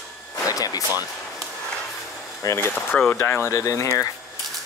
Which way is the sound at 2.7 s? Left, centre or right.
Left.